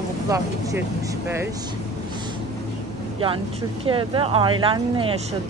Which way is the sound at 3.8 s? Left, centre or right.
Centre.